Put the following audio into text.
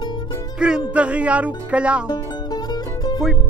Querendo arrear o calhau, foi.